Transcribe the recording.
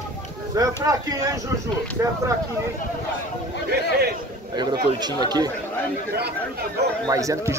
Você é fraquinho, hein, Juju? Você é fraquinho, hein? Aí jogando curtinho aqui. Maiseno que